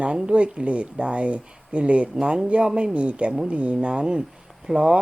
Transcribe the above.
นั้นด้วยกิเลสใด กิเลสนั้นย่อมไม่มีแก่มุนีนั้น เพราะ